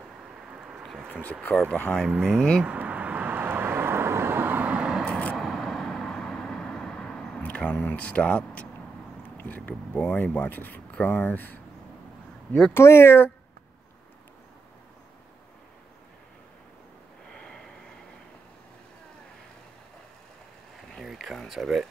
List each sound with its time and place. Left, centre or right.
0.5 s a sound: centre
1.5 s speech: centre
2.6 s vehicle: right
4.7 s vehicle: centre
5.4 s vehicle: centre
7.4 s speech: centre
12.7 s speech: left
17.3 s snort: centre
21.0 s a sound: centre